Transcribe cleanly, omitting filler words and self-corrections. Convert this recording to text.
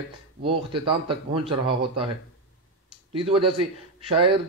वो इख्तिताम तक पहुंच रहा होता है। तो इस वजह से शायर।